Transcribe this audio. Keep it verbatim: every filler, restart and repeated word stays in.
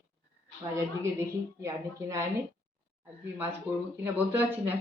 বাজার দিকে দেখি কি আনে কি না আনে। আজকে মাছ করবো কিনা বলতে পারছি না।